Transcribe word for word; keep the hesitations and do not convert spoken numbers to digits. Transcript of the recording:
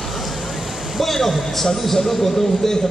Bueno, salud, salud con todos ustedes.